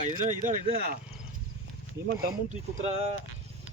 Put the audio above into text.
இது இதான் இது. நீமா டம்முன்னு தூக்கி குத்துறா.